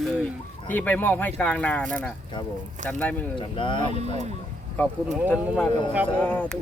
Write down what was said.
เลยที่ไปมอบให้กลางนานั่นน่ะ ครับผม จำได้ไหมเอ่ย จำได้จำได้ ขอบคุณท่านมากๆครับผม ครับผม สาธุ